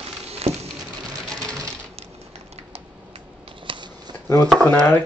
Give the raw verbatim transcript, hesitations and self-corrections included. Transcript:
Then with the Fanatics.